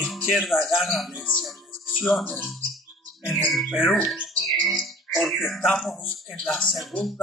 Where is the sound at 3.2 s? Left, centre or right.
Left.